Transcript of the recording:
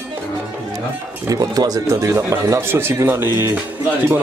Gen pòt 3 zèdtan depi n ap mache. N ap soti pou n ale. Ki bò?